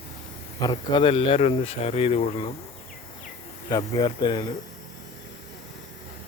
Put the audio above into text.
മറക്കാതെ എല്ലാവരും ഒന്ന് ഷെയർ ചെയ്ത് വിടണം, ഒരു അഭ്യർത്ഥനയാണ്.